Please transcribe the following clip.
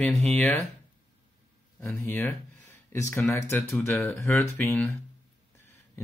Pin here and here is connected to the earth pin.